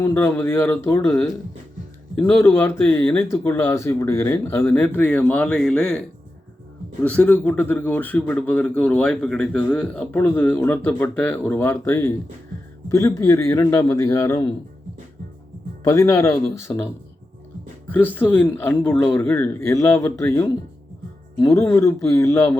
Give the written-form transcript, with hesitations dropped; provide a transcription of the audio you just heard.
13ஆம் அதிகாரத்தோடு இன்னொரு வார்த்தையை இணைத்து கொள்ள ஆசைப்படுகிறேன். அது நேற்றைய மாலையிலே ஒரு சிறு கூட்டத்திற்கு ஒர்ஷிப் எடுப்பதற்கு ஒரு வாய்ப்பு கிடைத்தது. அப்பொழுது உணர்த்தப்பட்ட ஒரு வார்த்தை பிலிப்பியர் 2ஆம் அதிகாரம் 16வது வசனம். கிறிஸ்துவின் அன்புள்ளவர்கள் எல்லாவற்றையும் முறுமுறுப்பு இல்லாமல்.